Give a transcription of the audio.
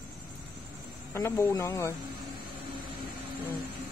Nó bu nè mọi người. Ừ.